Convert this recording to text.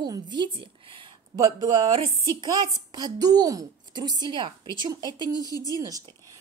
Виде рассекать по дому в труселях. Причем это не единожды.